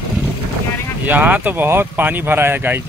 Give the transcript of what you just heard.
यहाँ तो बहुत पानी भरा है गाइस।